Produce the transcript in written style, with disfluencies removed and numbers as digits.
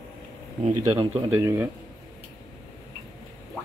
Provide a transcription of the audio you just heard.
Di dalam tu ada juga.